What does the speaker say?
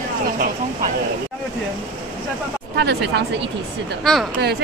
这种手冲款，它的水仓是一体式的，对。